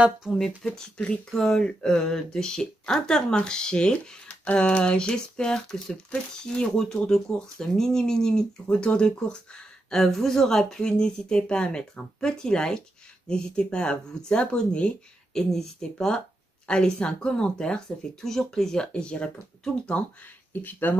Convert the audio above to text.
Pour mes petites bricoles de chez Intermarché. J'espère que ce petit retour de course, mini mini mini retour de course, vous aura plu. N'hésitez pas à mettre un petit like, n'hésitez pas à vous abonner et n'hésitez pas à laisser un commentaire. Ça fait toujours plaisir et j'y réponds tout le temps. Et puis bah,